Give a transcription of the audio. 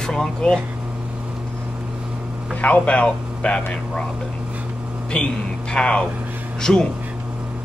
From Uncle. How about Batman and Robin? Ping, pow, zoom.